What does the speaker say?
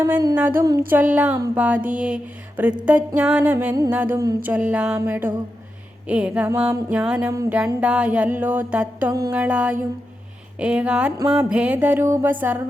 എന്നതും ചൊല്ലാം പാതിയെ വൃത്തജ്ഞാനമെന്നതും ചൊല്ലാമെടോ. ഏകമാം ജ്ഞാനം രണ്ടായല്ലോ തത്വങ്ങളായും ഏകാത്മാഭേദരൂപ.